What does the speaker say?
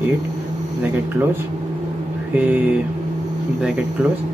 8 bracket close, फिर bracket close.